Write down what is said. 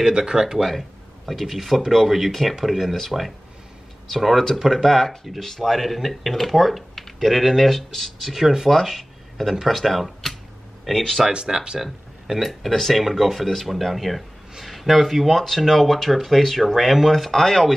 The correct way. Like if you flip it over, you can't put it in this way. So in order to put it back, you just slide it into the port, get it in there secure and flush, and then press down. And each side snaps in. And the same would go for this one down here. Now, if you want to know what to replace your RAM with, I always